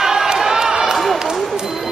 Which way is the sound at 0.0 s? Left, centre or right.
Centre.